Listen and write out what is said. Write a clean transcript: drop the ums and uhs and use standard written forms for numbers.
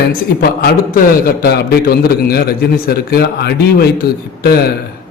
இப்போ அடுத்த கட்ட அப்டேட் வந்திருக்குங்க. ரஜினி சாருக்கு அடி வயிற்று கிட்ட.